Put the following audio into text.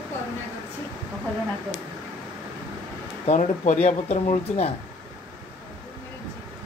କରୁଣା କରୁଛି। କରୁଣା କରୁଛି। ତମର ଗୋଟେ ପରିବା ପତ୍ର ମିଳୁଛି ନା? ସବୁ ମିଳୁଛି।